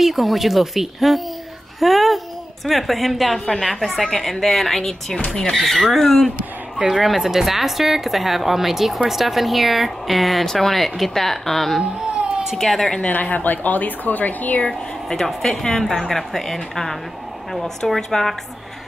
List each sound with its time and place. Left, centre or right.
0.0 s a woman's voice: centre
5.6 s a woman's voice: centre
6.9 s a woman's voice: centre
13.0 s a woman's voice: left
14.7 s a woman's voice: centre